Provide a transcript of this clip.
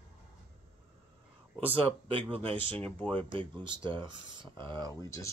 What's up, Big Blue Nation? Your boy, Big Blue Steph. We just